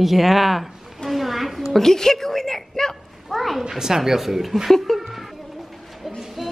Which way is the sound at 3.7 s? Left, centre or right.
Centre.